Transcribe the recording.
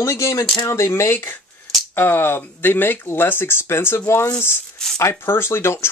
Only game in town, they make less expensive ones. I personally don't.